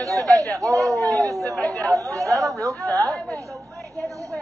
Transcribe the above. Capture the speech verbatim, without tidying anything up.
Sit back down. You need to sit back down. Is that a real cat? Get away.